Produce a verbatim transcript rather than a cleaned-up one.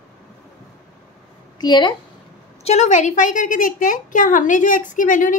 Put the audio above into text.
Clear है? चलो verify करके देखते हैं क्या हमने जो x की वैल्यू।